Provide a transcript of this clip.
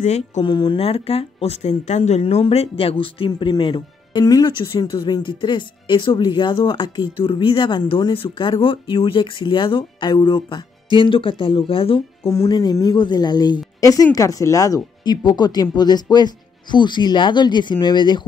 Como monarca ostentando el nombre de Agustín I. En 1823 es obligado a que Iturbide abandone su cargo y huya exiliado a Europa, siendo catalogado como un enemigo de la ley. Es encarcelado y poco tiempo después fusilado el 19 de